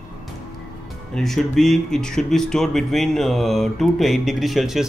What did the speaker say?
And it should be stored between 2 to 8 degrees Celsius.